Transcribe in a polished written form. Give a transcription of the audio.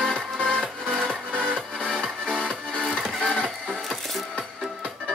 (no speech)